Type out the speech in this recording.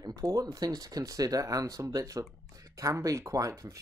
Important things to consider and some bits that can be quite confusing.